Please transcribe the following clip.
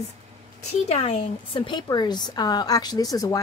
Tea dyeing some papers. Actually, this is a while.